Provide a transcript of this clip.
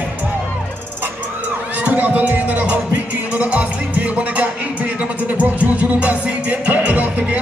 Stood out the land of the heart beating, of the I sleep in when I got even, I'm to the broke, you do not see it. Cut it off the.